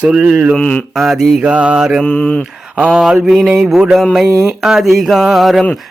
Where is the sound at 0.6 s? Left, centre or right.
Centre.